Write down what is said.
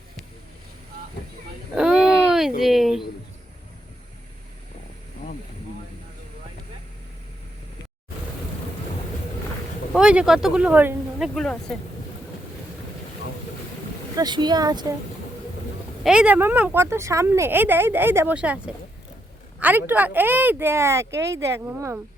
ওই যে। ওই যে কতগুলো হরিণ, অনেকগুলো আছে। একটা শুয়ে আছে। এই দেখ মাম্মাম কত সামনে, এই দেখ, এই দেখ, এই দেখ বসে আছে। আরেকটু, এই দেখ, এই দেখ মাম্মাম।